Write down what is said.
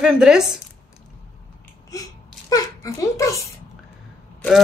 Avem dres? Da, avem dres.